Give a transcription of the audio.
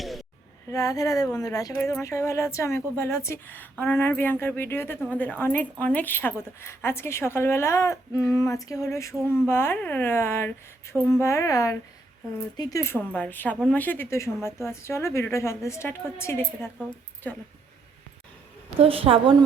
রাধে রাধে বন্ধুরা, আশা করি তোমরা সবাই ভালো আছো, আমি খুব ভালো আছি। অনন্যার প্রিয়াঙ্কার ভিডিওতে তোমাদের অনেক অনেক স্বাগত। আজকে সকালবেলা, আজকে হলো সোমবার, আর তৃতীয় সোমবার, শ্রাবণ মাসের তৃতীয় সোমবার। তো আজকে চলো ভিডিওটা সকাল স্টার্ট করছি, দেখতে থাকো। চলো। তো শ্রাবণ।